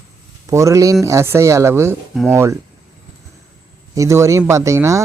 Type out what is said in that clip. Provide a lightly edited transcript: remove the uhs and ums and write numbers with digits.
பொருளின் எஸ்ஐ அளவு மோல். இதுவரையும் பார்த்தீங்கன்னா.